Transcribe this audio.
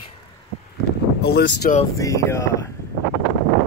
A list of the